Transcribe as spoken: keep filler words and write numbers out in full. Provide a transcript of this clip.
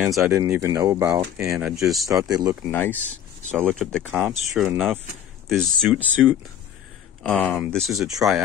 I didn't even know about, and I just thought they looked nice. So I looked up the comps. Sure enough, this Zoot Suit, um, this is a tri.